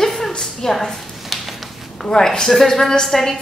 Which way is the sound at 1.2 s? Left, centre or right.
Centre.